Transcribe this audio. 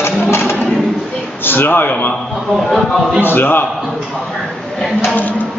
10号有吗？10号。